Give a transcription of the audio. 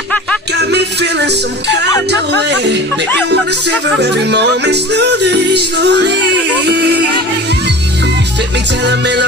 Got me feeling some kind of way. Make me wanna savor every moment slowly, slowly. You fit me, tell me.